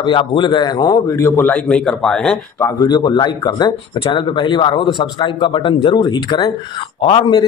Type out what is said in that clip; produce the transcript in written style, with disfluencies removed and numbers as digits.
अभी आप भूल गए हो, वीडियो को लाइक नहीं कर पाए हैं, तो आप वीडियो को लाइक कर दें। तो चैनल पे पहली बार हो तो सब्सक्राइब का बटन जरूर हिट करें और मेरे।